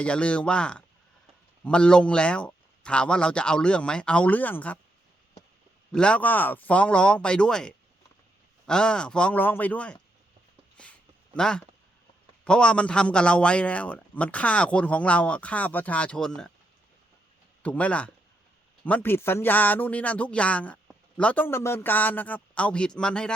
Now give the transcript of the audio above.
อย่าลืมว่า มันลงแล้ว ถามว่าเราจะเอาเรื่องไหม เอาเรื่องครับ แล้วก็ฟ้องร้องไปด้วย เออ ฟ้องร้องไปด้วย นะ เพราะว่ามันทำกับเราไว้แล้ว มันฆ่าคนของเราอะฆ่าประชาชนอะ ถูกไหมล่ะ มันผิดสัญญานู่นนี่นั่นทุกอย่างอะเราต้องดำเนินการนะครับ เอาผิดมันให้ได้